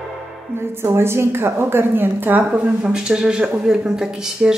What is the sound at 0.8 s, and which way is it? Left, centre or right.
A woman's voice, right.